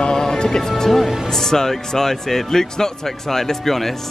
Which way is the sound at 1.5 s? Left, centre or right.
Centre.